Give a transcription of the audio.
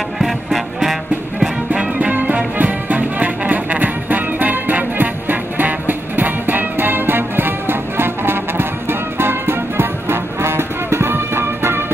(no speech)